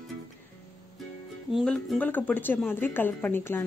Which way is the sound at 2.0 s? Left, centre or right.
Left.